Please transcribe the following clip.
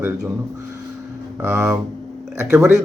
জন্য। একেবারেই।